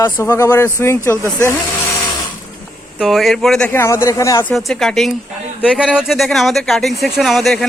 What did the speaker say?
Sofa কাভারের swing চলতেছে। তো এরপরে দেখেন আমাদের এখানে আছে হচ্ছে কাটিং। তো এখানে হচ্ছে দেখেন আমাদের কাটিং সেকশন আমাদের এখানে।